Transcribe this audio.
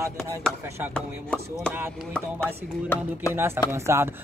Nós não fecha com emocionado, então vai segurando que nós tá avançado.